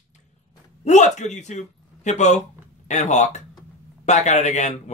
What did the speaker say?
What's good, YouTube? Hippo and Hawk back at it again.